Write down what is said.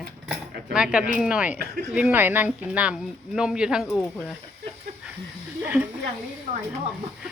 มากับลิงหน่อย ลิงหน่อยนั่งกินน้ำนมอยู่ทั้งอูพุ่นน่ะ เลี้ยงลิงหน่อยพ่อม